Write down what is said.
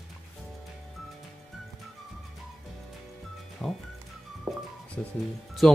好，这是。